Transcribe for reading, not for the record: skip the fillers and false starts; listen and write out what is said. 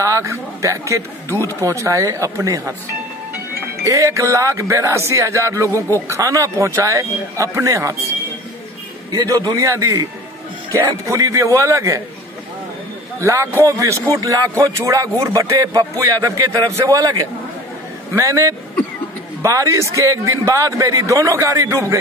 Lakh packet दूध पहुंचाए अपने हाथ से, 1,82,000 लोगों को खाना पहुंचाए अपने हाथ से। ये जो दुनिया दी कैंप खुली हुई है वो अलग है, लाखों बिस्कुट लाखों चूड़ा गुड़ बटे पप्पू यादव के तरफ से वो अलग है। मैंने बारिश के एक दिन बाद मेरी दोनों गाड़ी डूब गई।